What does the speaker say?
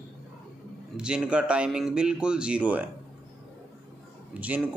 जिनका टाइमिंग बिल्कुल ज़ीरो है, जिनको।